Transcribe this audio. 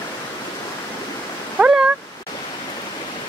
Hola.